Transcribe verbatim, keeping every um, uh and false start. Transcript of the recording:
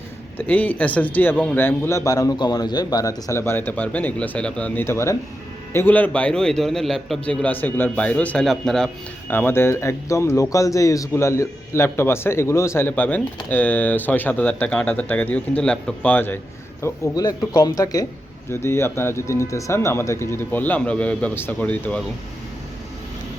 তো এই এসএসডি এবং র্যামগুলো বাড়ানো কমানো যায়, বাড়াতে চাইলে বাড়াইতে পারবেন, এগুলো চাইলে আপনারা নিতে পারেন। এগুলার বাইরেও এই ধরনের ল্যাপটপ যেগুলো আছে এগুলোর বাইরেও চাইলে আপনারা আমাদের একদম লোকাল যে ইউজগুলো ল্যাপটপ আছে এগুলোও চাইলে পাবেন। ছয় সাত হাজার টাকা, আট হাজার টাকা দিয়েও কিন্তু ল্যাপটপ পাওয়া যায়। তো ওগুলো একটু কম থাকে, যদি আপনারা যদি নিতে চান আমাদেরকে যদি বললে আমরা ব্যবস্থা করে দিতে পারবো।